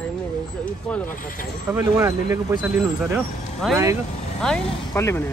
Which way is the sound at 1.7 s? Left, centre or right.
Centre.